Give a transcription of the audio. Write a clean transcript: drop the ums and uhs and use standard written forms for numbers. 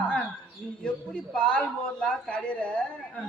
நீ எப்படி பால் மோர்லாம் கடையிற?